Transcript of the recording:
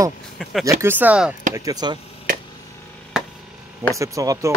Il n'y a que ça. Il n'y a que ça. Bon, 700 Raptor.